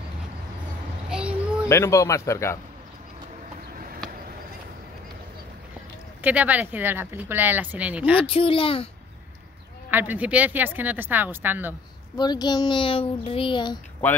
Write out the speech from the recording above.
Ven un poco más cerca. ¿Qué te ha parecido la película de La Sirenita? Muy chula. Al principio decías que no te estaba gustando. Porque me aburría. ¿Cuál